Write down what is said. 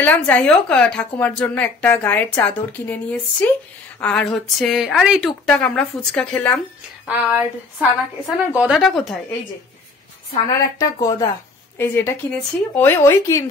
এলাম। যাই হোক, ঠাকুমার জন্য একটা গায়ের চাদর কিনে নিয়ে এসেছি। আর হচ্ছে আর এই টুকটাক আমরা ফুচকা খেলাম। আর সানার গদাটা কোথায়? এই যে সানার একটা গদা, এই যে এটা কিনেছি। ওই।